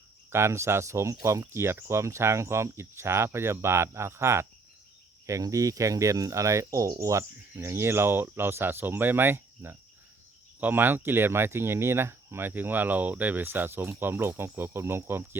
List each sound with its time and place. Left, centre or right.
0.3 s cricket: right
10.6 s speech: right